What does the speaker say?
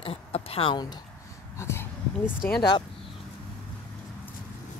A pound. Okay, let me stand up.